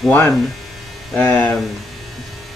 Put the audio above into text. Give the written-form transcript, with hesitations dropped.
One.